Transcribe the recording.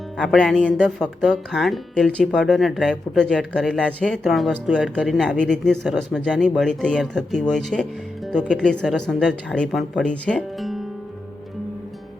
આપણે આની અંદર ફક્ત ખાંડ, એલચી પાવડર અને ડ્રાયફ્રૂટ જ એડ કરેલા છે. ત્રણ વસ્તુ એડ કરીને આવી રીતની સરસ મજાની બળી તૈયાર થતી હોય છે. તો કેટલી સરસ અંદર જાળી પણ પડી છે.